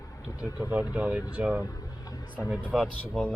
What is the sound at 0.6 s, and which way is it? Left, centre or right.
Speech, right.